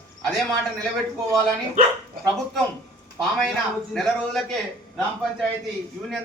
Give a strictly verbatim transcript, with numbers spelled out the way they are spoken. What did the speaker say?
అదే మాట నిలబెట్టుకోవాలని ప్రభుత్వం ఫామ్ అయిన నెల రోజులకే గ్రామ పంచాయతీ యూనియన్.